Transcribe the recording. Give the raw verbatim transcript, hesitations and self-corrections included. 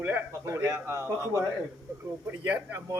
แล้ว พระครูแล้วเออ พระครูอะไรเอ่ย พระครูปริยัติอม